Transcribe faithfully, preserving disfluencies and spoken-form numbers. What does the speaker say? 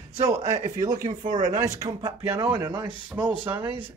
So uh, if you're looking for a nice compact piano in a nice small size,